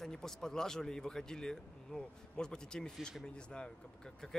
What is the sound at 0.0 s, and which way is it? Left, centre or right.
A man's voice, centre.